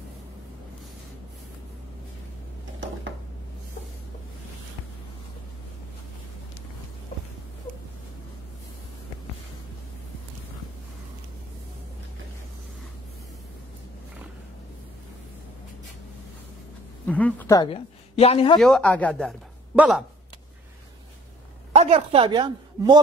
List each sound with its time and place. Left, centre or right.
17.0 s a woman's voice: centre
18.6 s a man's voice: centre
21.7 s speech: centre